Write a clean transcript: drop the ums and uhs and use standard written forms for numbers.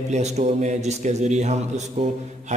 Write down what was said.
Play store में, जिसके ज़रिए हम इसको।